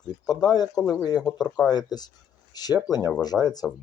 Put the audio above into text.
відпадає, коли ви його торкаєтесь, зчеплення вважається.